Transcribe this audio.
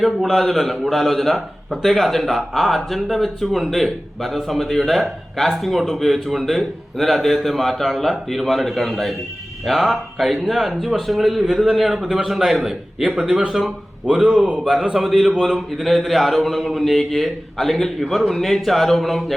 ഗൂഢാലോചന, പ്രത്യേക അജണ്ട. ആ അജണ്ട വെച്ചുകൊണ്ട് ഭരണസമിതിയുടെ കാസ്റ്റിംഗ് വോട്ട് ഉപയോഗിച്ചുകൊണ്ട് ഇന്നലെ അദ്ദേഹത്തെ മാറ്റാനുള്ള തീരുമാനം എടുക്കാനുണ്ടായത്. ആ കഴിഞ്ഞ 5 വർഷങ്ങളിൽ ഇവർ തന്നെയാണ് പ്രതിപക്ഷം ഉണ്ടായിരുന്നത്. ഈ പ്രതിപക്ഷം ഒരു ഭരണസമിതിയിൽ പോലും ഇതിനെതിരെ ആരോപണങ്ങൾ ഉന്നയിക്കുകയോ അല്ലെങ്കിൽ ഇവർ ഉന്നയിച്ച ആരോപണം.